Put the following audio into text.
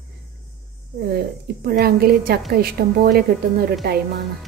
ഇപ്പോഴാണെങ്കിൽ ചക്ക ഇഷ്ടം പോലെ കിട്ടുന്ന ഒരു ടൈമാണ്.